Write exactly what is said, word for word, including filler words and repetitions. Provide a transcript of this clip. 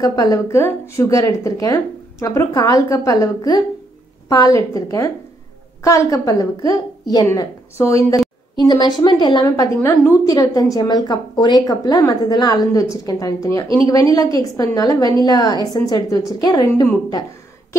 Cup அளவுக்கு sugar எடுத்திருக்கேன். அப்புறம் கால் கப் அளவுக்கு பால் எடுத்திருக்கேன். கால் கப் அளவுக்கு எண்ணெய். ஸோ இந்த இந்த மெஷர்மெண்ட் எல்லாமே பார்த்தீங்கன்னா நூற்றி இருபத்தஞ்சு எம்எல் கப் ஒரே கப்பில், மற்றதெல்லாம் அளந்து வச்சிருக்கேன் தனித்தனியாக. இன்னைக்கு வெனிலா கேக்ஸ் பண்ணனால வெனிலா எசன்ஸ் எடுத்து வச்சிருக்கேன். ரெண்டு முட்டை.